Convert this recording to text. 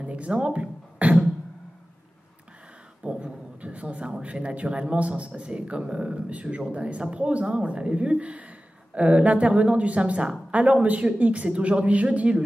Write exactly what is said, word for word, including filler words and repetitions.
Exemple. Bon, de toute façon, ça, on le fait naturellement, c'est comme euh, Monsieur Jourdain et sa prose, hein, on l'avait vu. Euh, l'intervenant du SAMSAH. Alors, Monsieur X est aujourd'hui jeudi, le